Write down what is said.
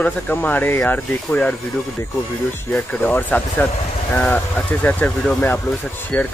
थोड़ा सा कम आ रहे हैं यार, देखो यार वीडियो को देखो, वीडियो शेयर करो और साथ ही साथ अच्छे से अच्छा वीडियो मैं आप लोगों के साथ शेयर।